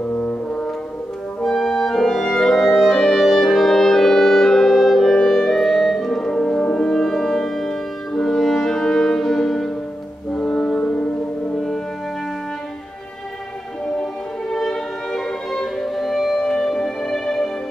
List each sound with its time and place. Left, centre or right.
0.1 s brass instrument: left
1.5 s music: centre
1.9 s clarinet: centre
3.3 s music: centre
6.6 s french horn: left
6.9 s music: centre
10.3 s music: left
14.5 s violin: centre
16.0 s music: centre
16.3 s music: centre